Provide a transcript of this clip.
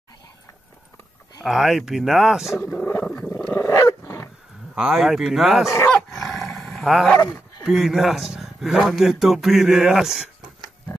Άι πεινάς. Άι πεινάς. Άι πεινάς, γάμιεται ο Πειραιάς.